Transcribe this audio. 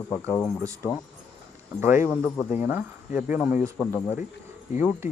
பக்காவாக முடிச்சிட்டோம். ட்ரைவ் வந்து பார்த்திங்கன்னா எப்பயும் நம்ம யூஸ் பண்ணுற மாதிரி யூடி.